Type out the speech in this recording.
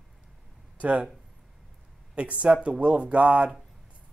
To accept the will of God.